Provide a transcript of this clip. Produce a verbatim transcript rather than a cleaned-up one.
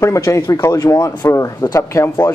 Pretty much any three colors you want for the type of camouflage.